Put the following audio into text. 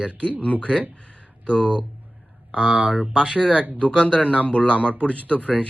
আর কি মুখে। তো আর পাশের এক দোকানদারের নাম বললো আমার পরিচিত ফ্রেন্ড।